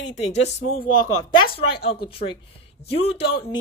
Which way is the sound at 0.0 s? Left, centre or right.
Left.